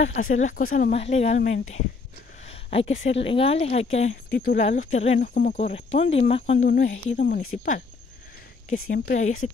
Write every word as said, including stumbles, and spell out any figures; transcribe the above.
Hacer las cosas lo más legalmente. Hay que ser legales, hay que titular los terrenos como corresponde, y más cuando uno es ejido municipal, que siempre hay ese